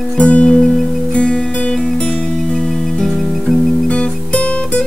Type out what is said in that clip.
(no speech)